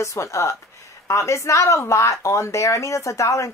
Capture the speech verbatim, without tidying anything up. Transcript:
This one up. Um, it's not a lot on there. I mean, it's a dollar.